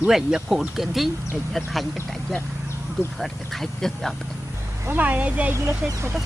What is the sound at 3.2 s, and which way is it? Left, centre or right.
Speech, centre.